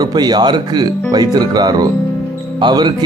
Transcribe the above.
பொறுப்பை யாருக்கு வைத்திருக்கிறாரோ அவருக்கு.